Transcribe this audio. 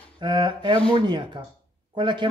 È ammoniaca, quella che